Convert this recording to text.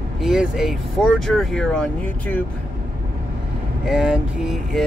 He is a forger here on YouTube, and he